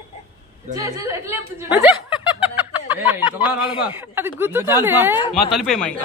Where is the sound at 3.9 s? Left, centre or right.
Centre.